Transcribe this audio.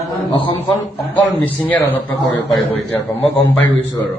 অসমখন অকল মিচিঙে ৰাজত্ব কৰিব পাৰিব এতিয়াৰ পৰা, মই গম পাই গৈছো আৰু।